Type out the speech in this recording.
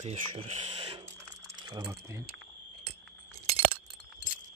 Yaşıyoruz. Kusura bakmayın.